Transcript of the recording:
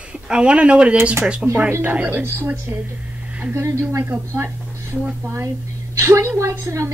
I want to know what it is first before I dial it. Sorted. I'm gonna do like a part 4, 5, 20 likes and I'll